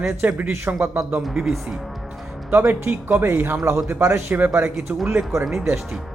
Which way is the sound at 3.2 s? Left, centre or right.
Right.